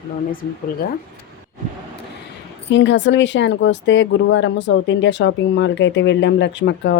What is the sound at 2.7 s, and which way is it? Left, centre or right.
Speech, left.